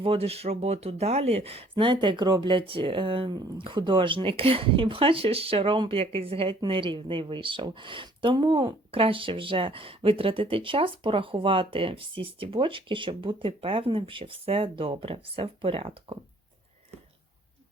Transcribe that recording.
Водиш роботу далі, знаєте, як роблять художники, і бачиш, що ромб якийсь геть нерівний вийшов. Тому краще вже витратити час, порахувати всі стібочки, щоб бути певним, що все добре, все в порядку.